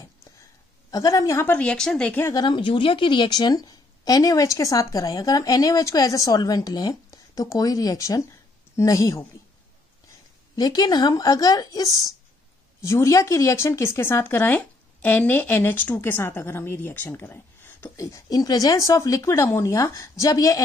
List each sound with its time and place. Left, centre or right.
0.9 s a woman's voice: left
1.6 s speech: centre
2.3 s a woman's voice: left
10.5 s a woman's voice: left
17.9 s a woman's voice: left